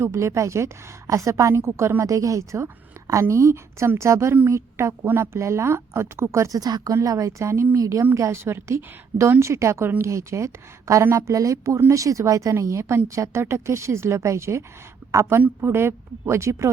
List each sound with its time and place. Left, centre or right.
0.0 s a woman's voice: right
2.0 s a woman's voice: right
6.5 s a woman's voice: right
6.9 s a woman's voice: right
15.4 s speech: right